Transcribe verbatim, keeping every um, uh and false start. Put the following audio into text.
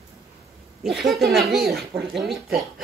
Disfruten la vida, porque, viste,